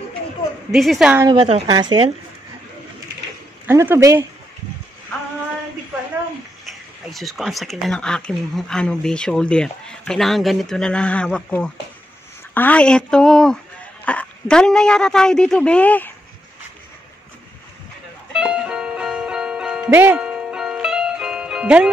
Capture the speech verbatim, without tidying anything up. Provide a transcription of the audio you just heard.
This is uh, ano ba to? Castle? Ano to, be? Ah, hindi ko alam. Ay, sus ko, ang sakit na ng aking, ano, be, shoulder. Kailangan ganito na lang hawak ko. Ay, eto. Ah, galing na yata tayo dito, be. Be. Galing.